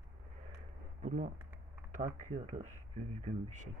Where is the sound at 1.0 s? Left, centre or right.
Right.